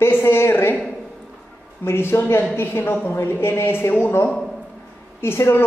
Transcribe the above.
PCR, medición de antígeno con el NS1 y serología.